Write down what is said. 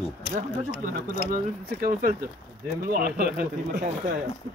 لا كنا نمسكها ونفلتر. في مكان ثاني.